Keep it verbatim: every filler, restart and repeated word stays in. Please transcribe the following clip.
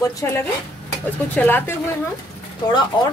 अच्छा लगे। और इसको चलाते हुए हम थोड़ा और।